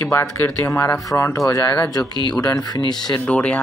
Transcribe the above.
की बात करते हैं हमारा फ्रंट हो जाएगा, जो कि वुडन फिनिश से डोर यहाँ।